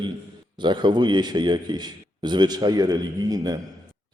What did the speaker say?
Zachowuje się jakieś zwyczaje religijne.